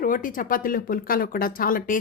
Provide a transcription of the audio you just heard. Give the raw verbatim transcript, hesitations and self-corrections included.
రోటీ, చపాతీలు, పుల్కాలో కూడా చాలా టేస్ట్.